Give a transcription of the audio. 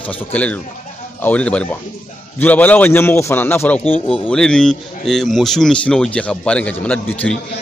Faso kɛlɛ de don. Awɔ, ne dabali ban. Jurabalaw ka ɲɛmɔgɔ fana, n'a fɔra ko ole ni mɔsiw ni sinaw jɛ ka baara in ka jamana détruire.